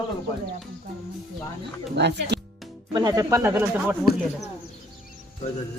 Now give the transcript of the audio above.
पण ह्याच्यात 50 जणांचं बोट बुडलेलं. काय झालं?